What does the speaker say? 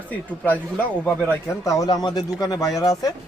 একটু প্রাইসগুলো ওভাবে রাখেন, তাহলে আমাদের দোকানে ভাইয়ারা আছে।